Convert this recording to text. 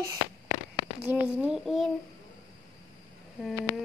Gini-giniin.